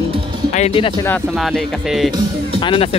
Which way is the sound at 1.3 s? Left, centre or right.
Centre.